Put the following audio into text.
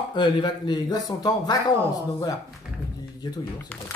Les gosses sont en vacances, donc voilà. Le gâteau, il est long, c'est pas.